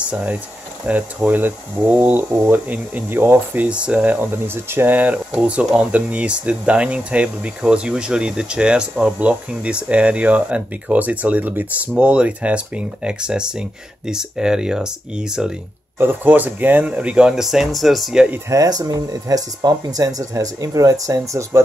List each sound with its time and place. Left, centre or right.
0.0 s speech: centre
16.0 s speech: right; by 18.2 s centre
18.5 s speech: right